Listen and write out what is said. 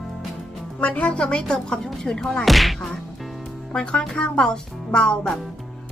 มันแทบจะไม่เติมความชุ่มชื้นเท่าไหร่นะคะ มันค่อนข้างเบาเบาแบบ